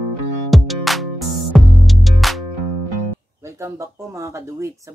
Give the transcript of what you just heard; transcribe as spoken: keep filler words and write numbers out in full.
Welcome back po mga kaduwit. Sa